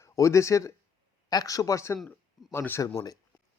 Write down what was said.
ওই দেশের 100% মানুষের মনে।